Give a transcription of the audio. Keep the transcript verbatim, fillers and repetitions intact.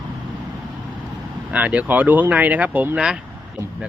อ่าเดี๋ยวขอดูข้างในนะครับผมนะนะ